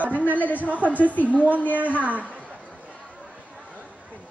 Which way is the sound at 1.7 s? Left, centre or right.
Right.